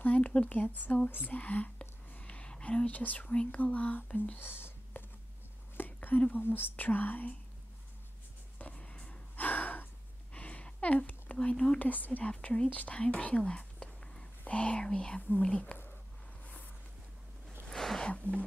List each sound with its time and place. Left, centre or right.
0.0 s speech: left
1.2 s whispering: left
3.0 s speech: left
4.4 s whispering: left
5.8 s a sound: left
6.4 s speech: left
8.7 s gasp: left
10.3 s a sound: left
11.5 s speech: centre
11.8 s speech: left
12.3 s speech: left
17.6 s a sound: centre
18.0 s a sound: left